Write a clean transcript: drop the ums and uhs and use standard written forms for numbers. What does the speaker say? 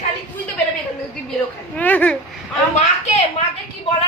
খালি তুই তো বেরোবি এখান থেকে, তুই বেরো খালি। আর মাকে কি বলা।